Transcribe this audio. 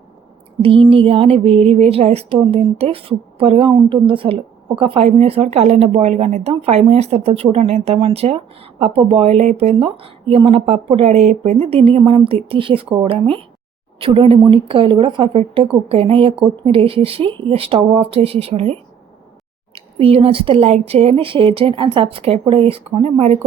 దీన్ని కానీ వేడి వేడి రైస్తో తింటే సూపర్గా ఉంటుంది అసలు. ఒక 5 మినిట్స్ వరకు అలానే బాయిల్ కానిద్దాం. 5 మినిట్స్ తర్వాత చూడండి ఎంత మంచిగా పప్పు బాయిల్ అయిపోయిందో. ఇక మన పప్పు రెడీ అయిపోయింది. దీన్ని మనం తీసేసుకోవడమే. చూడండి, మునిక్కాయలు కూడా పర్ఫెక్ట్గా కుక్ అయినాయి. ఇక కొత్తిమీర వేసేసి ఇక స్టవ్ ఆఫ్ చేసేసాడు. వీడియో నచ్చితే లైక్ చేయండి, షేర్ చేయండి అండ్ సబ్స్క్రైబ్ కూడా చేసుకోండి. మరి.